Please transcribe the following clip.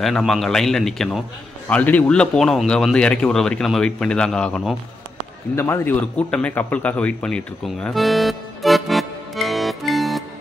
நம்ம அங்கே லைனில் நிற்கணும். ஆல்ரெடி உள்ளே போனவங்க வந்து இறக்கி விடுற வரைக்கும் நம்ம வெயிட் பண்ணி தாங்க ஆகணும். இந்த மாதிரி ஒரு கூட்டமே கப்பலுக்காக வெயிட் பண்ணிகிட்டு இருக்கோங்க.